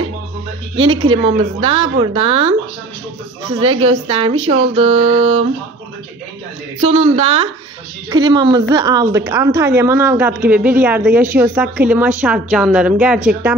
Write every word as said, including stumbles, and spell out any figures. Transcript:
Yeni klimamızı da buradan size göstermiş oldum. Sonunda klimamızı aldık. Antalya, Manavgat gibi bir yerde yaşıyorsak klima şart canlarım. Gerçekten.